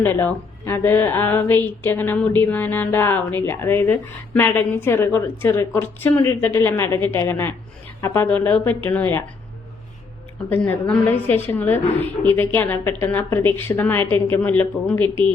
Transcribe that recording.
ഉണ്ടല്ലോ, അത് ആ വെയിറ്റ് അങ്ങനെ മുടി അങ്ങനാണ്ട് ആവണില്ല. അതായത് മെടഞ്ഞ് ചെറിയ കുറച്ച് മുടി എടുത്തിട്ടില്ല മെടഞ്ഞിട്ടേക്കണേ. അപ്പം അതുകൊണ്ട് അത് പറ്റണില്ല. അപ്പം ഇന്നത്തെ നമ്മുടെ വിശേഷങ്ങൾ ഇതൊക്കെയാണ്. പെട്ടെന്ന് അപ്രതീക്ഷിതമായിട്ട് എനിക്ക് മുല്ലപ്പൂവും കിട്ടി.